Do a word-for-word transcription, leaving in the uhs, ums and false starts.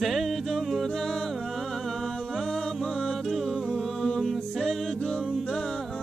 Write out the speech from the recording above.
Sevdim de alamadım, sevdim de.